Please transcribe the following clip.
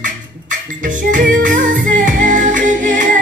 Sugar, you.